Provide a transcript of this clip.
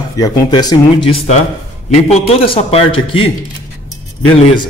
E acontece muito disso, tá? Limpou toda essa parte aqui, beleza.